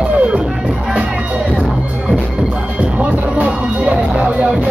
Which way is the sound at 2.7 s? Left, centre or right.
Right.